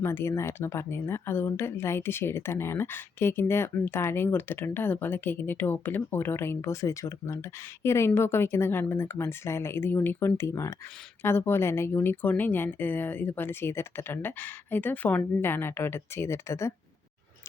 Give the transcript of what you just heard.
മതിയെന്നായിരുന്നു പറഞ്ഞിരുന്നത്. അതുകൊണ്ട് ലൈറ്റ് ഷെയ്ഡിൽ തന്നെയാണ് കേക്കിന്റെ താഴെയും കൊടുത്തിട്ടുണ്ട്. അതുപോലെ കേക്കിന്റെ ടോപ്പിലും ഓരോ റെയിൻബോസ് വെച്ച് കൊടുക്കുന്നുണ്ട്. ഈ റെയിൻബോ ഒക്കെ വെക്കുന്നത് കാണുമ്പോൾ നിങ്ങൾക്ക് മനസ്സിലായല്ലേ, ഇത് യൂണിക്കോൺ തീമാണ്. അതുപോലെ തന്നെ യൂണിക്കോണിനെ ഞാൻ ഇതുപോലെ ചെയ്തെടുത്തിട്ടുണ്ട്. ഇത് ഫോണ്ടിന്റാണ് കേട്ടോ ചെയ്തെടുത്തത്.